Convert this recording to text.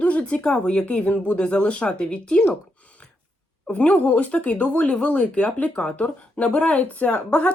Дуже цікаво, який він буде залишати відтінок. В нього ось такий доволі великий аплікатор, набирається багато.